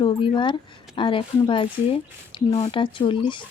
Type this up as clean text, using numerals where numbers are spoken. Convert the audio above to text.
রবিবার, আর এখন বাজে 9:40।